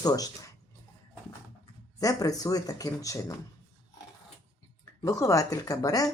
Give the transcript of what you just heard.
Тож, це працює таким чином. Вихователька бере.